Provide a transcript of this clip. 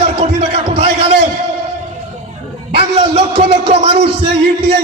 কোটি টাকা কোথায় গেল? বাংলার লক্ষ লক্ষ মানুষ সেই ইট নিয়ে।